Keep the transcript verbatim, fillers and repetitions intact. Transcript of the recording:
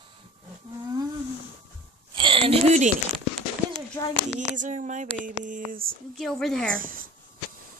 And Houdini. These are driving. These are my babies. You get over there.